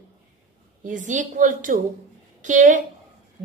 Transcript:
Is equal to K.